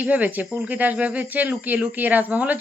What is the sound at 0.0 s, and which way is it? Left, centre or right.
Speech, right.